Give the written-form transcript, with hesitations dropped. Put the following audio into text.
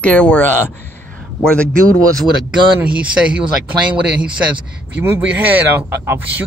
Scare where the dude was with a gun and he said he was like playing with it and he says, if you move your head, I'll shoot.